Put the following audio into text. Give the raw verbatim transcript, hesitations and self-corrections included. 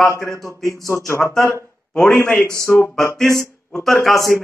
बात करें तो तीन सौ चौहत्तर, पौड़ी में एक सौ बत्तीस, उत्तरकाशी में।